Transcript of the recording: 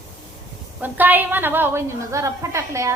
पण काही म्हणा भाऊ बहिणीनं, जरा फटाकलंय.